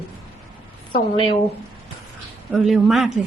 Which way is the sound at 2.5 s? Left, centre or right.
Centre.